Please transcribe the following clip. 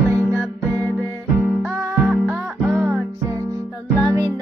Baby, oh, oh, oh, love me.